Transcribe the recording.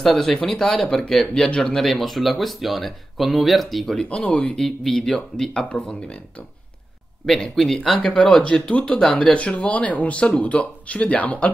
State su iPhone Italia perché vi aggiorneremo sulla questione con nuovi articoli o nuovi video di approfondimento. Bene, quindi anche per oggi è tutto da Andrea Cervone, un saluto, ci vediamo al